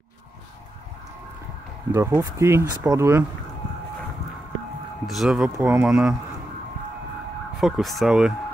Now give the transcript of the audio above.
Dachówki spadły. Drzewo połamane. Fokus cały.